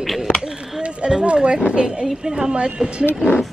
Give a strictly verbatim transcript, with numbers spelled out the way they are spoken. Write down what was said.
Is this and it's not working, and you paid how much? It's making me.